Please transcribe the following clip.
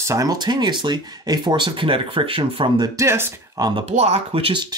Simultaneously, a force of kinetic friction from the disc on the block, which is